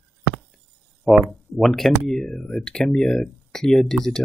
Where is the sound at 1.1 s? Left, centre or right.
Centre.